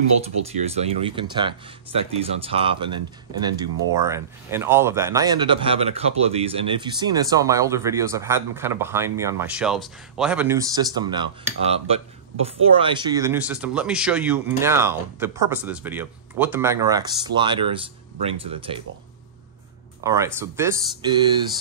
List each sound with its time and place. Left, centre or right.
0.2 s speech: centre
20.0 s speech: centre